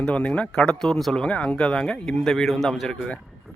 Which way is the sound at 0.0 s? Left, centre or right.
Centre.